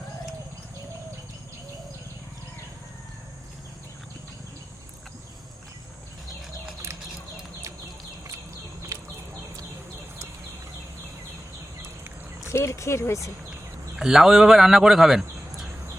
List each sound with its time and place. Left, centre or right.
8.9 s a sound: right
12.5 s speech: left
14.0 s speech: centre